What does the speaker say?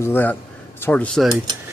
Of that. It's hard to say.